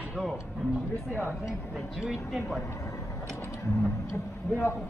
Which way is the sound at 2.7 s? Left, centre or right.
Left.